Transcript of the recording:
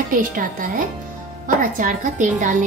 Test आता है। और अचार का तेल डालने।